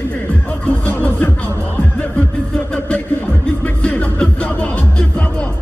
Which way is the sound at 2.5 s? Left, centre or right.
Centre.